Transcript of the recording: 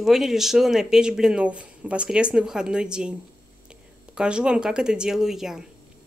Сегодня решила напечь блинов в воскресный выходной день. Покажу вам, как это делаю я.